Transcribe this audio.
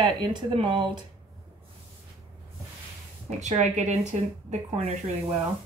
That into the mold. Make sure I get into the corners really well.